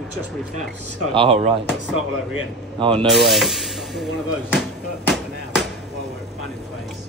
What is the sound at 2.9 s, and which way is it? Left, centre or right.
Speech, centre.